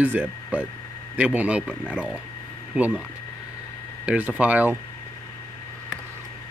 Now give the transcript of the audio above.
Zip, but it won't open at all. Will not. There's the file.